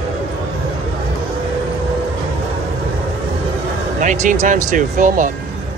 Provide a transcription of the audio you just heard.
19 times 2, fill them up.